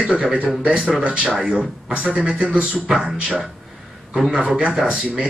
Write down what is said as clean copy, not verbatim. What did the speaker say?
Che avete un destro d'acciaio, ma state mettendo su pancia, con una vogata asimmetrica.